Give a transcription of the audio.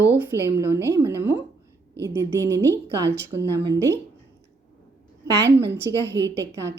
లో ఫ్లేమ్లోనే మనము దీనిని కాల్చుకుందామండి. ప్యాన్ మంచిగా హీట్ ఎక్కాక.